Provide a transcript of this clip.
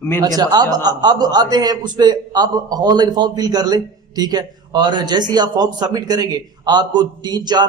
अच्छा, अब आते हैं उस पर, आप online form fill कर लें, ठीक है। और जैसे ही आप फॉर्म सबमिट करेंगे आपको 3-4।